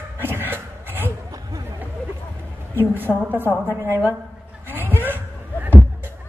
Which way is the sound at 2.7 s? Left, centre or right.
Right.